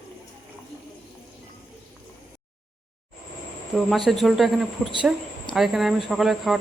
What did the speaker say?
তো মাছের ঝোলটা এখানে ফুটছে, আর এখানে আমি সকালে খাওয়ার।